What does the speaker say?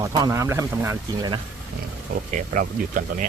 ท่อน้ำแล้วให้มันทำงานจริงเลยนะโอเค เราหยุดก่อนตรงนี้